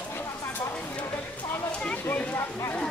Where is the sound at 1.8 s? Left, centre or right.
Left.